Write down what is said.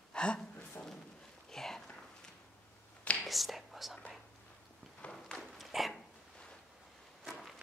Huh? Yeah. Take a step or something. M.